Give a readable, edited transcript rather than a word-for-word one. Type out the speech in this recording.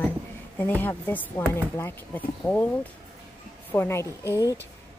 Then they have this one in black with gold, $4.98.